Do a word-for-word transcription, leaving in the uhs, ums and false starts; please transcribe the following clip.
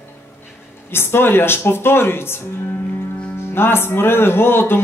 Історія ж повторюється. Нас морили голодом.